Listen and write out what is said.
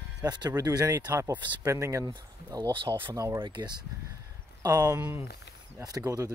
I have to reduce any type of spending, and I lost half an hour, I guess. I have to go to the